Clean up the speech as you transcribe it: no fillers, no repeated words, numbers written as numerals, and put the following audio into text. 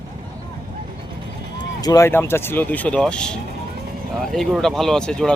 জোড়ায় দাম চাচ্ছিল 210। এই গরুটা ভালো আছে, জোড়া।